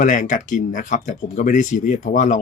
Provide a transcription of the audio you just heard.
มลงกัดกินนะครับ แต่ผมก็ไม่ได้ซีเรียสเพราะว่าเรา